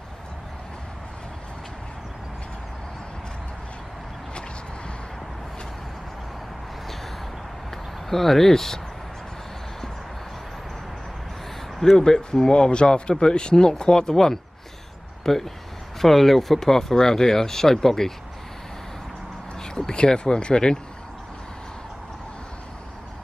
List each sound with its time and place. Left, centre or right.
7.7 s speech: centre
12.0 s speech: centre
19.6 s speech: centre